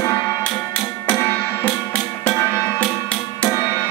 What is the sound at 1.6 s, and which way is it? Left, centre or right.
Music, left.